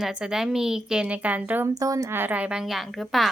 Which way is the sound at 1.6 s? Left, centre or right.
Right.